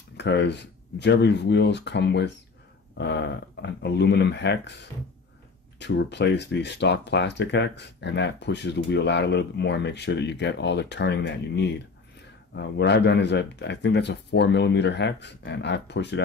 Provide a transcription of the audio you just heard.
Because Jevries wheels come with an aluminum hex to replace the stock plastic hex, and that pushes the wheel out a little bit more and makes sure that you get all the turning that you need. What I've done is I think that's a 4mm hex, and I've pushed it